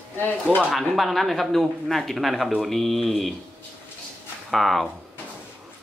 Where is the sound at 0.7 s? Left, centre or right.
Centre.